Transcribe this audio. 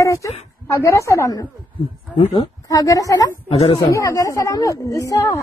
ሀገረ ሰላም ነው። ሀገረ ሰላም። ሀገረ ሰላም። እኔ ሀገረ ሰላም ነው። እሷ።